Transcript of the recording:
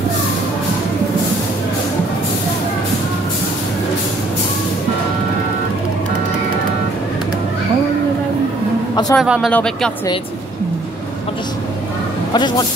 I'm sorry if I'm a little bit gutted. I just want.